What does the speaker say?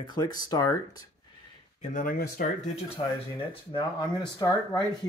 Click start, and then I'm going to start digitizing it. Now I'm going to start right